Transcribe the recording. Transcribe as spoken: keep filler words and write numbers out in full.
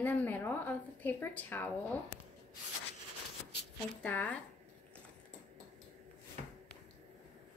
In the middle of the paper towel, like that.